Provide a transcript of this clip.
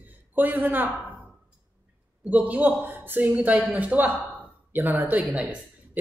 こういうふうな動きをスイングタイプの人はやらないといけないです。で、